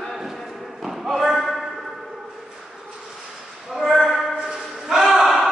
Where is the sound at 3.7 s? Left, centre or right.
Centre.